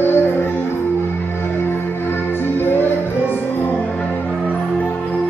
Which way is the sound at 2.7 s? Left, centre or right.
Left.